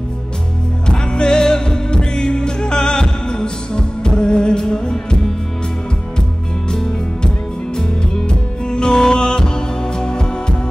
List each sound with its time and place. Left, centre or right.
0.8 s music: left
7.7 s music: centre